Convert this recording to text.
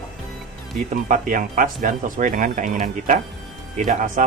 Di tempat yang pas dan sesuai dengan keinginan kita, tidak asal.